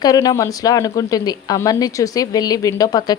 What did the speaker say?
కరుణ మనసులో అనుకుంటుంది. అమర్ని చూసి వెళ్ళి విండో పక్క.